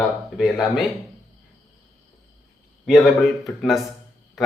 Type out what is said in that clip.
இவை எல்லாமே wearable fitness.